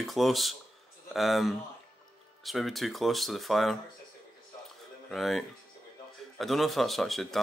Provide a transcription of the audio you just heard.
Close. It's maybe too close to the fire. Right. I don't know if that's actually